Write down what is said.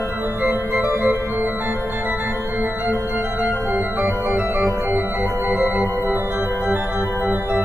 (no speech)